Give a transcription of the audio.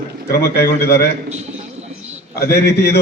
ಕ್ರಮ ಕೈಗೊಂಡಿದ್ದಾರೆ. ಅದೇ ರೀತಿ ಇದು.